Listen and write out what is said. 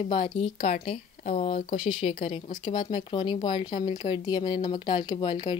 बारीक काटें और कोशिश ये करें। उसके बाद मैक्रोनी बॉयल शामिल कर दिया मैंने, नमक डाल के बॉयल कर।